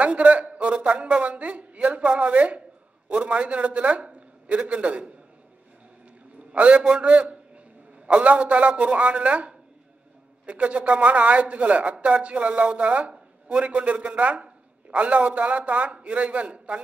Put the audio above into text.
வணங்குற ஒரு தன்மை வந்து இயல்பாகவே ஒரு மனிதனிடத்துல இருக்கின்றது. அதே போன்று அல்லாஹு தாலா குர்ஆனில் எக்கச்சக்கமான ஆயத்துக்களை அத்தாட்சிகள் அல்லாஹு தாலா கூறிக்கொண்டிருக்கின்றான். அல்லாஹு தாலா தான் இறைவன்,